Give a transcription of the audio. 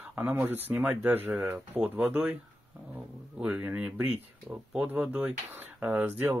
Она может снимать даже под водой, ой, вернее, брить под водой. Сделана.